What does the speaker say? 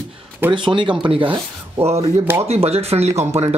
और ये Sony company का है और ये बहुत ही budget friendly component है।